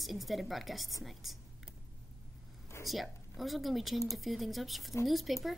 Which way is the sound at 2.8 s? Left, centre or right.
Centre.